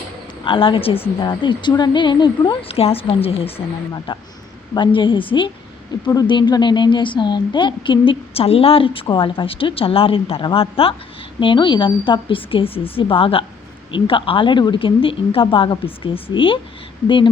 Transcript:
అలాగే చేసిన తర్వాత ఇది చూడండి, నేను ఇప్పుడు గ్యాస్ బంద్ చేసేసాను అనమాట. బంద్ చేసేసి ఇప్పుడు దీంట్లో నేనేం చేసినానంటే కిందికి చల్లారించుకోవాలి ఫస్ట్. చల్లారిన తర్వాత నేను ఇదంతా పిసికేసేసి బాగా, ఇంకా ఆల్రెడీ ఉడికింది, ఇంకా బాగా పిసికేసి దీన్ని.